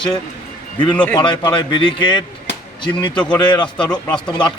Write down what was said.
বিভিন্ন পাড়ায় পাড়ায় ব্যারিকেড চিহ্নিত করে রাস্তার মধ্যে আটকে।